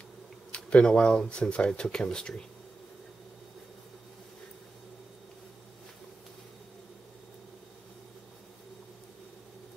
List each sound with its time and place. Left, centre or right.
0.5 s speech: left